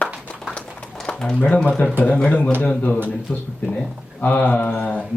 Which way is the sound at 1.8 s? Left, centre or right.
Left.